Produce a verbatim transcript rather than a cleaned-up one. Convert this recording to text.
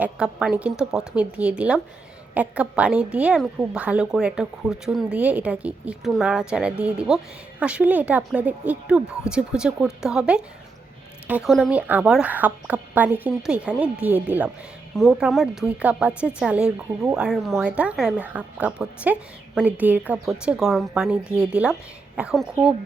এক কাপ পানি কিন্তু প্রথমে দিয়ে দিলাম। এক কাপ পানি দিয়ে আমি খুব ভালো করে একটা খুরচুন দিয়ে এটাকে একটু নাড়াচাড়া দিয়ে দিব। আসলে এটা আপনাদের একটু ভুজে ভুজে করতে হবে। এখন আমি আবার হাফ কাপ পানি কিন্তু এখানে দিয়ে দিলাম। মোট আমার দুই কাপ আছে চালের গুঁড়ো আর ময়দা, আর আমি হাফ কাপ হচ্ছে মানে দেড় কাপ হচ্ছে গরম পানি দিয়ে দিলাম। এখন খুব।